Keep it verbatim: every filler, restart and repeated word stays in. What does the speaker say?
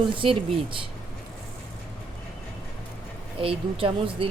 তুলসীর বীজ এই দু চামচ দিলে।